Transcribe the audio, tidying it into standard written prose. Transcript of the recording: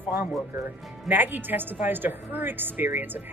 Farm worker, Maggie testifies to her experience of